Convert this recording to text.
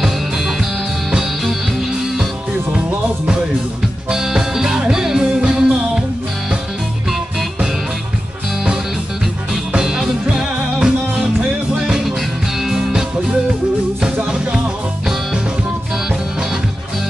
He's so lonesome, baby. You gotta hear me weeping moan. I've been driving my tailplane for you since I've been gone.